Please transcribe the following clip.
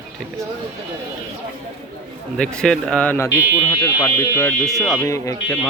ঠিক আছে। দেখছেন নাজিরপুর হাটের পাট বিক্রয়ের দৃশ্য। আমি।